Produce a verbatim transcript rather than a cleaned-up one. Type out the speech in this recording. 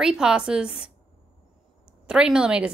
Three passes, three millimeters.